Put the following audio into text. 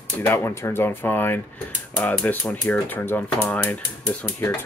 See, that one turns on fine. This one here turns on fine. This one here